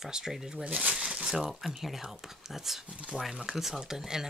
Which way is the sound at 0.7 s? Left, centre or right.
Right.